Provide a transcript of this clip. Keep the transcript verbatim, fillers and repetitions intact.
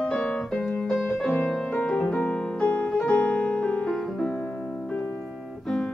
(no speech)